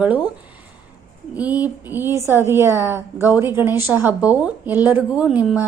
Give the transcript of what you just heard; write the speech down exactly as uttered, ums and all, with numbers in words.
ಈ ಈ ಸರಿಯ ಗೌರಿ ಗಣೇಶ ಹಬ್ಬವು ಎಲ್ಲರಿಗೂ ನಿಮ್ಮ.